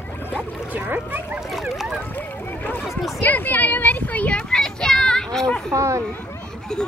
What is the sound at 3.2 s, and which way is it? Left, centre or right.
Speech, left.